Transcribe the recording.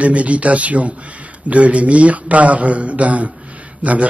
Des méditations de l'émir part d'un.